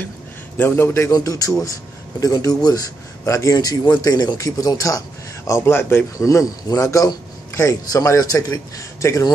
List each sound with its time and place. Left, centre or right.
0.6 s a man's voice: left
1.1 s a man's voice: left
5.6 s a man's voice: left
6.1 s a man's voice: left